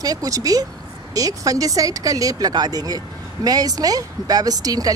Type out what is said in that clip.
इसमें कुछ भी एक फंजिसाइड का लेप लगा देंगे। मैं इसमें बेविस्टीन का